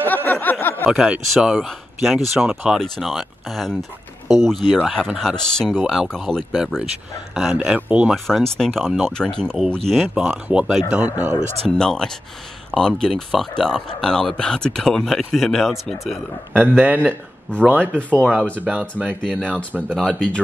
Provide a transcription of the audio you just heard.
Bianca's throwing a party tonight, and all year I haven't had a single alcoholic beverage, and all of my friends think I'm not drinking all year, but what they don't know is tonight I'm getting fucked up and I'm about to go and make the announcement to them. And then right before I was about to make the announcement that I'd be